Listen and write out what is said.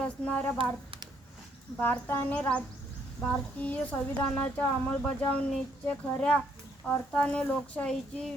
असणाऱ्या भारताने भारतीय संविधानाच्या अंमलबजावणीचे खऱ्या अर्थाने लोकशाहीची.